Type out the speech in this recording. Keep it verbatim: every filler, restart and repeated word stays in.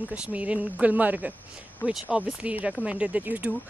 Kashmir in Gulmarg, which obviously recommended that you do.